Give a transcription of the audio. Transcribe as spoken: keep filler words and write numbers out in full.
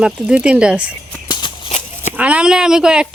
মাত্র দুই তিনটা আছে। আনাম না আমি কয়েকটা।